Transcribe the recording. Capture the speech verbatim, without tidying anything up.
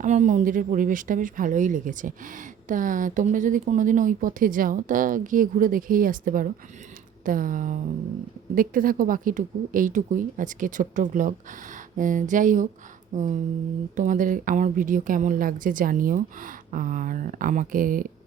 আমার মন্দিরের পরিবেশটা বেশ ভালোই লেগেছে। তা তোমরা যদি কোনো দিন ওই পথে যাও, তা গিয়ে ঘুরে দেখেই আসতে পারো। তা দেখতে থাকো বাকিটুকু, এইটুকুই আজকে ছোট্ট ব্লগ। যাই হোক, তোমাদের আমার ভিডিও কেমন লাগছে জানিও, আর আমাকে।